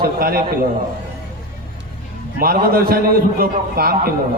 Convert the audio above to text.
कार्य केलं, मार्गदर्शनाने सुद्धा काम केलं.